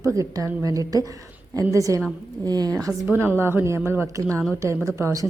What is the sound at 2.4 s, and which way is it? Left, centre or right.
Speech, right.